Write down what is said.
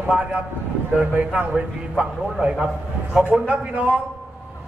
บาสครับ เดินไปข้างเวทีฝั่งนู้นหน่อยครับ ขอบคุณครับพี่น้อง